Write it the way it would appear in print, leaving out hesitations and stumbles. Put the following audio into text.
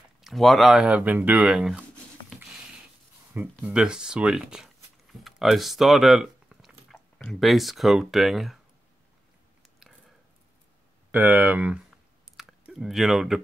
What I have been doing this week, I started base coating, you know, the